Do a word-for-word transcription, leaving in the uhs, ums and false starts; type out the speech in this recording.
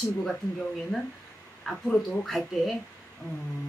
친구 같은 경우에는 앞으로도 갈 때 어,